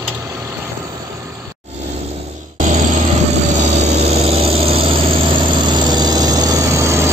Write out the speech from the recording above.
(no speech)